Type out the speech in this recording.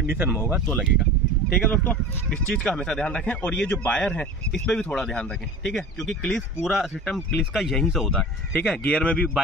Condition में होगा तो लगेगा, ठीक है दोस्तों। इस चीज़ का हमेशा ध्यान रखें और ये जो वायर है इस पर भी थोड़ा ध्यान रखें, ठीक है, क्योंकि क्लिच पूरा सिस्टम क्लिच का यहीं से होता है, ठीक है। गियर में भी।